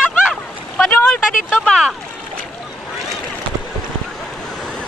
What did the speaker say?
Pa! Paduol ta dito ba?